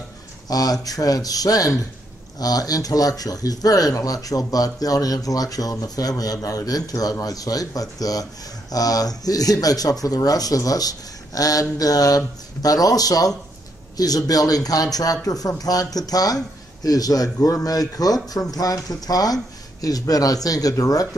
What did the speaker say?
Transcend intellectual. He's very intellectual, but the only intellectual in the family I married into, I might say, but he makes up for the rest of us. And but also, he's a building contractor from time to time. He's a gourmet cook from time to time. He's been, I think, a director.